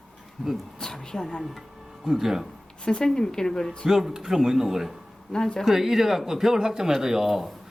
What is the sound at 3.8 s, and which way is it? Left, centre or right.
Speech, centre.